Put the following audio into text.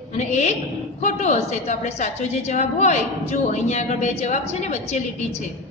અને એક ખોટો હશે. તો આપણે સાચો જે જવાબ હોય, જુઓ, અહીંયા આગળ બે જવાબ છે ને વચ્ચે લીટી છે.